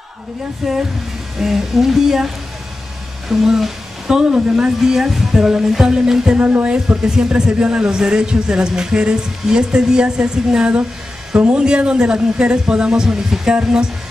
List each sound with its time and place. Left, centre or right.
0.6 s speech: centre
6.3 s speech: right
6.6 s a man's voice: centre